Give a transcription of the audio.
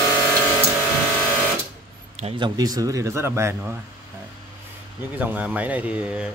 Đấy, dòng ti sứ thì nó rất là bền đúng không? Đấy. Những cái dòng máy này thì.